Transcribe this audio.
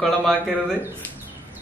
കുളമാക്കരുത്.